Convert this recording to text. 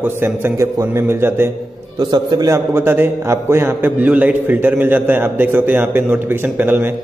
आपको सैमसंग के फ़ोन में मिल जाते हैं। तो सबसे पहले आपको बता दें, आपको यहाँ पे blue light filter मिल जाता है। आप देख सकते हैं यहाँ पे नोटिफिकेशन पैनल में।